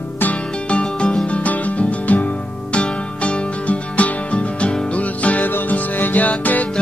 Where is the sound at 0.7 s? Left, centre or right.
Left.